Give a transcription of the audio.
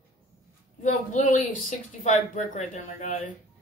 You have literally 65 brick right there, my guy.